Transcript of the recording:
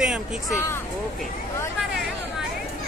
हम ठीक से। ओके। हमारे।